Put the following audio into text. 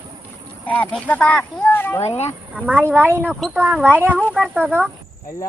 એ ભીખ બાપા કયો બોલ ને. આ મારી વાડીનો ખૂટો આમ વાડે શું કરતો તો? એટલે.